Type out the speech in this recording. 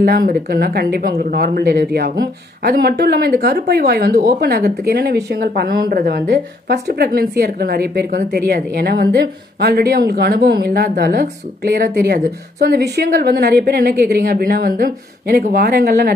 இல்லாமல் இருக்குன்னா கண்டிப்பாக உங்களுக்கு நார்மல் டெலிவரி ஆகும். அது மட்டும் இல்லாமல் இந்த கருப்பை வாய் வந்து ஓப்பன் ஆகிறதுக்கு என்னென்ன விஷயங்கள் பண்ணணுன்றதை வந்து ஃபர்ஸ்ட் ப்ரெக்னன்சியாக இருக்கிற நிறைய பேருக்கு வந்து தெரியாது. ஏன்னா வந்து ஆல்ரெடி அவங்களுக்கு அனுபவம் இல்லாததால கிளியராக தெரியாது. ஸோ அந்த விஷயங்கள் வந்து நிறைய பேர் என்ன கேட்குறீங்க அப்படின்னா வந்து எனக்கு வாரங்கள்ல